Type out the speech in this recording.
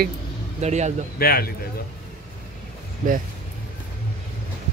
દડી હાલ દો. બે લીધા છે. બે.